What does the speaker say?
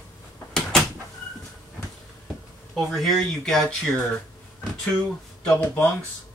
Over here you've got your two double bunks.